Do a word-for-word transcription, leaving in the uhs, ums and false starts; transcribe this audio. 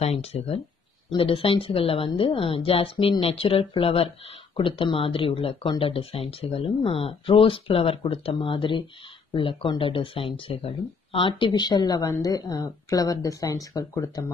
டிசைன்ஸுகள். இந்த டிசைன்ஸுகளில் வந்து jasmine natural flower கொடுத்த மாதிரி உள்ள கொண்ட டிசைன்ஸுகளும், ரோஸ் ஃப்ளவர் கொடுத்த மாதிரி உள்ள கொண்ட டிசைன்ஸுகளும், ஆர்டிஃபிஷியலில் வந்து ஃப்ளவர் டிசைன்ஸ்கள் கொடுத்த.